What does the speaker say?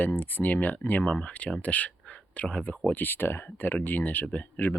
Nic nie mam. Chciałem też trochę wychłodzić te rodziny, żeby